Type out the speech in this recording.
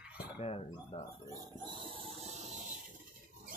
Very.